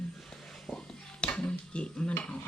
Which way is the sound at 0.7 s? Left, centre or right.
Left.